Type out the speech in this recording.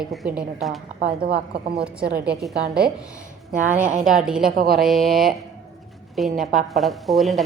കുപ്പി ഉണ്ടായിരുന്നു കേട്ടോ. അപ്പോൾ അത് വക്കൊക്കെ മുറിച്ച് റെഡിയാക്കിക്കാണ്ട് ഞാൻ അതിന്റെ അടിയിലൊക്കെ കുറേ പിന്നെ പപ്പട കോലുണ്ടല്ലോ.